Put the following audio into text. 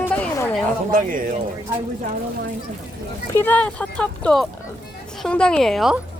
성당이라네요. 아, 성당이에요. 피사의 사탑도 성당이에요?